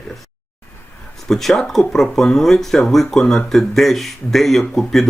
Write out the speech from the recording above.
Спочатку пропонується виконати деяку підготовку.